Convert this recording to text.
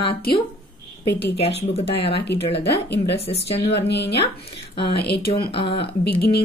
Mathew petty cash book തയ്യാറാക്കിയിട്ടുള്ളത്. Imprest system എന്ന് പറഞ്ഞു കഴിഞ്ഞാൽ ഏറ്റവും ബിഗിനിങ്.